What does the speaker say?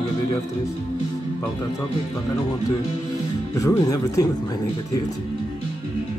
A video after this about that topic, but I don't want to ruin everything with my negativity.